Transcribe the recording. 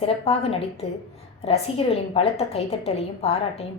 சிறப்பாக நடித்து ரசிகர்களின் பலத்த கைதட்டலையும் பாராட்டையும்.